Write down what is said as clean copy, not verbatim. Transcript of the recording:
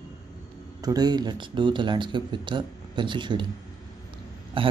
Today let's do the landscape with the pencil shading. I have